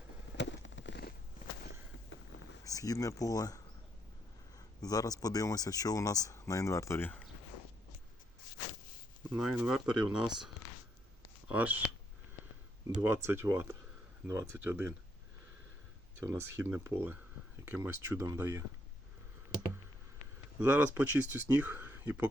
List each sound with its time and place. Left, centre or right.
2.6 s speech: left
4.8 s speech: left
7.0 s speech: left
9.4 s speech: centre
11.4 s speech: right
13.0 s speech: right
16.2 s speech: right
20.6 s speech: right
21.7 s a sound: right